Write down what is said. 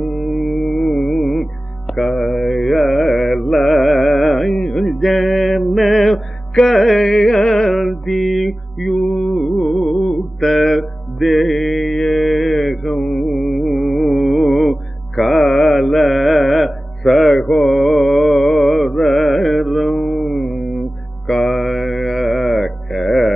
கயலஞ்சன கயந்தி யூத்த தேகம் கால சகோதரம் காக்க.